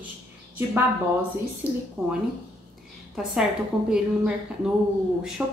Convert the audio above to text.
De babosa e silicone, tá certo? Eu comprei ele no Shopee.